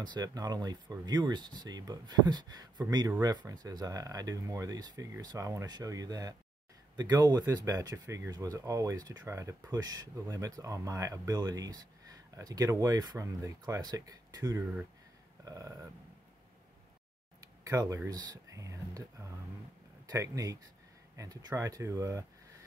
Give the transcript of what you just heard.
Concept, not only for viewers to see, but for me to reference as I do more of these figures. So I want to show you that. The goal with this batch of figures was always to try to push the limits on my abilities, to get away from the classic Tudor colors and techniques, and to try to